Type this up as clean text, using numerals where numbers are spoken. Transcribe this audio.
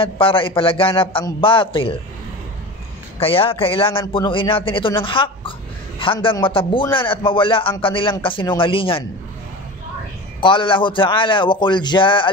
Para ipalaganap ang batil. Kaya kailangan punuin natin ito ng hak hanggang matabunan at mawala ang kanilang kasinungalingan. Qala Allahu ta'ala, wa qul jaa.